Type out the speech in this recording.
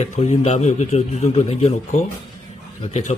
돌린 다음에 여기 이 정도 남겨놓고 이렇게.